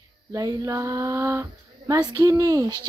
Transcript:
Laila maskini.